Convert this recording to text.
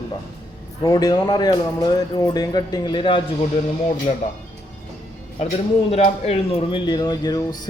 Rhodium എന്ന് പറഞ്ഞാൽ അറിയാലോ, നമ്മൾ റോഡിയം കട്ടിങ്ങിൽ രാജ്കോട്ട് വരുന്ന മോഡലാട്ടാ. അടുത്തൊരു 3 ഗ്രാം 700 മില്ലിയിൽ നോക്കിയൊരു.